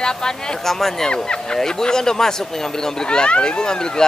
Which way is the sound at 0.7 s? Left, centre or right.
Centre.